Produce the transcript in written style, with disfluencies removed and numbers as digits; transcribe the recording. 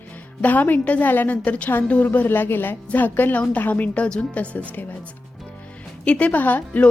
10 मिनटं झाल्यानंतर छान धूर भरला गेलाय. झाकण लावून 10 मिनटं अजून तसंच ठेवायचं. इथे पहा.